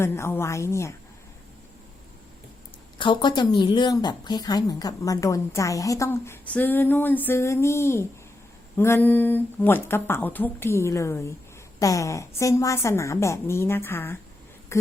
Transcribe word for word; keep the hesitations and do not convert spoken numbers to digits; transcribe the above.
นเอาไว้เนี่ย เขาก็จะมีเรื่องแบบคล้ายๆ เหมือนกับมาดลใจให้ต้องซื้อนู่นซื้อนี่ เงินหมดกระเป๋าทุกทีเลย แต่เส้นวาสนาแบบนี้นะคะ